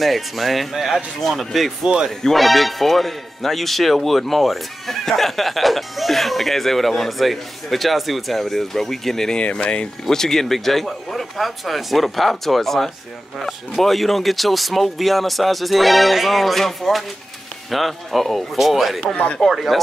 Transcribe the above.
Next, man. Man, I just want a big 40. You want a big 40? Yeah. Now you Sherwood Marty. I can't say what I want to say, but y'all see what time it is, bro. We getting it in, man. What you getting, Big J? What a Pop-Tart? What a Pop-Tart, son. Boy, you don't get your smoke Vienna sausage head ass on, son. 40. Huh? Uh-oh, 40. On my 40.